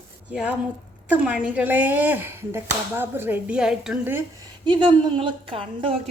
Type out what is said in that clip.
യാ മുത്ത് മണികളെ, എന്റെ kebab ready ആയിട്ടുണ്ട്. ഇതൊന്ന് നിങ്ങൾ കണ്ടു നോക്കി.